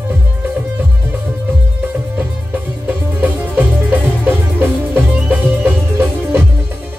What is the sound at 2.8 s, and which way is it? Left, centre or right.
Music, right.